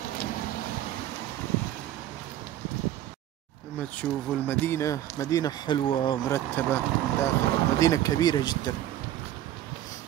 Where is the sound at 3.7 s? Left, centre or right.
Centre.